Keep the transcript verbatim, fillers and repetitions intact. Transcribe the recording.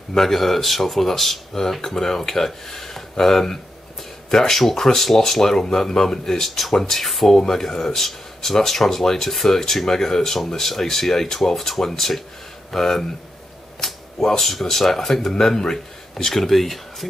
Megahertz. Hopefully that's uh, coming out okay. Um, the actual crystal oscillator on that at the moment is twenty-four megahertz, so that's translating to thirty-two megahertz on this A C A twelve twenty. Um, what else was I gonna say? I think the memory is gonna be, I think